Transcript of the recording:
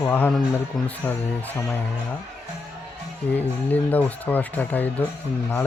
ವಾಹನದ ಮೇಲೆ ಕುಣಿಸೋ ಸಮಯ. ಇಲ್ಲಿಂದ ಉತ್ಸವ ಸ್ಟಾರ್ಟ್ ಆಗಿದ್ದು ನಾಳೆ.